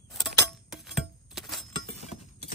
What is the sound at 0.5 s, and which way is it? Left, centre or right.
Clink, centre.